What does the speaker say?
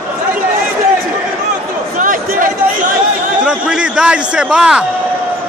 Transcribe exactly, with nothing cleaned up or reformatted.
Sai daí, dez minutos! Sai, sai daí, sai! Tranquilidade, Seba!